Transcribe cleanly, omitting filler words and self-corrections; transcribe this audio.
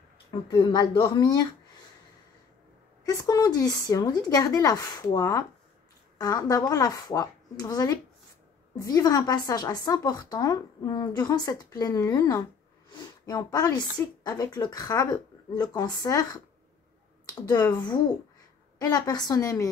On peut mal dormir. Qu'est-ce qu'on nous dit ici? On nous dit de garder la foi, hein, d'avoir la foi. Vous allez vivre un passage assez important durant cette pleine lune. Et on parle ici avec le crabe, le cancer, de vous et la personne aimée.